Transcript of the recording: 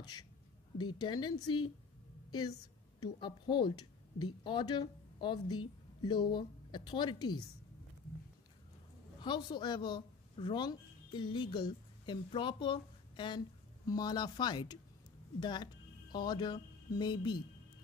The tendency is to uphold the order of the lower authorities, howsoever wrong, illegal, improper, and malafide that order may be.